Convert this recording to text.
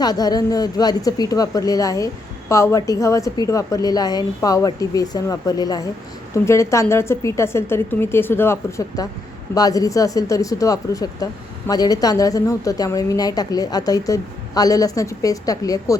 साधारण ज्वारीचं पीठ वापरलेलं आहे, पाववाटी गव्हाचं पीठ वापरलेलं आहे आणि पाववाटी बेसन वापरलेलं आहे. तुमच्याकडे तांदळाचं पीठ असेल तरी तुम्ही ते सुद्धा वापरू शकता, बाजरीचं असेल तरीसुद्धा वापरू शकता. माझ्याकडे तांदळाचं नव्हतं त्यामुळे मी नाही टाकले. आता इथं आलं लसणाची पेस्ट टाकली आहे.